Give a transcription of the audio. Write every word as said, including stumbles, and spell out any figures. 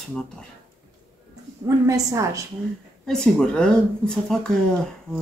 Sunător. Un mesaj. Un... E sigur, să facă.